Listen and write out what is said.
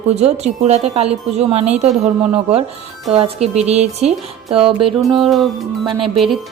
পুজো। ত্রিপুরাতে কালী পুজো মানেই তো ধর্মনগর। তো আজকে বেরিয়েছি, তো বেরোনোর মানে।